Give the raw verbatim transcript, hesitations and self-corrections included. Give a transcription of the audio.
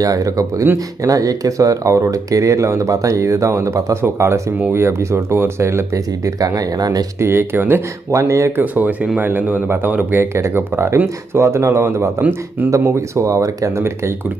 இருக்க போகுது. ஏன்னா ஏகே சார் அவரோட கெரியரில் வந்து பார்த்தா இதுதான் வந்து பார்த்தா ஸோ கடைசி மூவி அப்படின்னு சொல்லிட்டு ஒரு சைடில் பேசிக்கிட்டு இருக்காங்க. ஏன்னா நெக்ஸ்ட் ஏகே வந்து ஒன் இயருக்கு ஸோ சினிமாவிலேருந்து வந்து பார்த்தா ஒரு பிரேக் எடுக்க போகிறாரு. ஸோ அதனால வந்து பார்த்தா இந்த மூவி ஸோ அவருக்கு அந்த மாதிரி கை கொடு.